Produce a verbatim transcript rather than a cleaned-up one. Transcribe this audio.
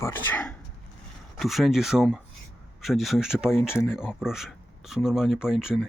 Patrzcie. Tu wszędzie są, wszędzie są jeszcze pajęczyny. O, proszę. To są normalnie pajęczyny.